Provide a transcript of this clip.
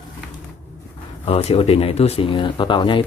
COD-nya itu totalnya.